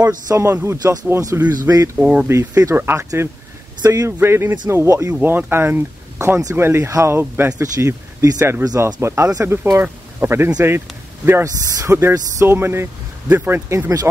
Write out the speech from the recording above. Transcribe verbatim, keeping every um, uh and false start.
Or someone who just wants to lose weight or be fit or active. So you really need to know what you want and consequently how best to achieve these said results. But as I said before, or if I didn't say it, there are so, there's so many different information.